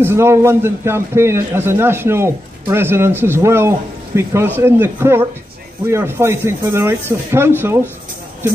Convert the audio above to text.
Is an all-London campaign. It has a national resonance as well, because in the court we are fighting for the rights of councils to